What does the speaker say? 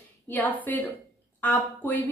या फिर आप कोई भी।